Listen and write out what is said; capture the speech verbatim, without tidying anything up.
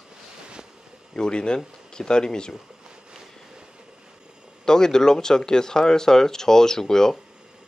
요리는 기다림이죠. 떡이 늘러붙지 않게 살살 저어주고요.